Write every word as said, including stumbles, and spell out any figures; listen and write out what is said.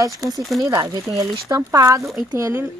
Com cinco unidades. Aí tem ele estampado e tem ele